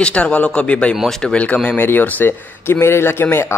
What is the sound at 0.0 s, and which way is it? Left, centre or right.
Speech, centre.